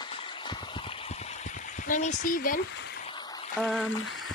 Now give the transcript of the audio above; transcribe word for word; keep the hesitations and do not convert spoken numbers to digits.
Let me see then. Um.